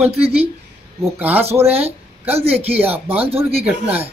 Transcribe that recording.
मंत्री जी वो कहाँ सो रहे हैं? कल देखिए आप, बानसूर की घटना है।